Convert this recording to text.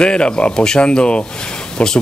Apoyando, por supuesto.